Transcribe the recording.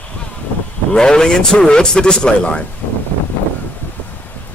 Rolling in towards the display line.